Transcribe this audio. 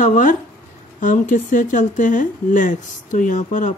हम किससे चलते हैं? लेग्स। तो यहाँ पर आप।